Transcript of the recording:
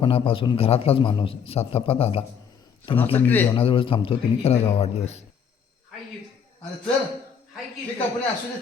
पणापासून घरातलाच माणूस सातापात आला. ते म्हटलं, मी जेवणाजवळच थांबतो, तुम्ही करा जावा वाढदिवस. अरे चल, ते कंपनी असू दे.